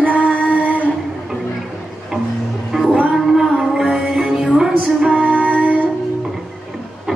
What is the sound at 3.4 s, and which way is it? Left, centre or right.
Music, centre.